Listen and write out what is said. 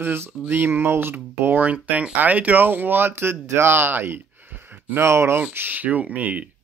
This is the most boring thing. I don't want to die. No, don't shoot me.